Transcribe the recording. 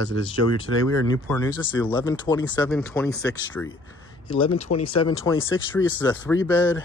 As it is Joe here today. We are in Newport News. This is 1127 26th Street. 1127 26th Street. This is a 3-bed,